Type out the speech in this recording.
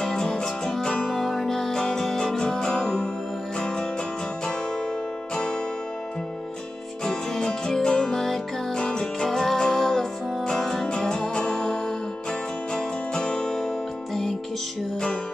And it's one more night in Hollywood. If you think you might come to California, I think you should.